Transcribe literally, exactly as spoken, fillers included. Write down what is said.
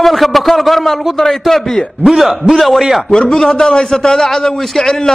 Gobolka Bakool goormaa lagu daray Itoobiya? Buda buda warya. War bud haddaad haysataa cadowga iska celin.